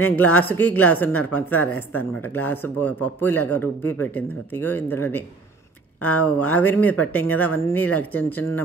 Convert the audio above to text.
నేను గ్లాసుకి గ్లాసున్నర పంచదార వేస్తాను అనమాట. గ్లాసు పప్పు ఇలాగ రుబ్బి పెట్టిన తర్వాత ఇగో ఇందులోనే ఆవిరి మీద పెట్టాం కదా, అవన్నీ ఇలా చిన్న చిన్న.